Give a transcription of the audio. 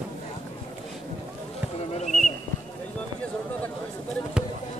Zajímavý, že zrovna takový se tady.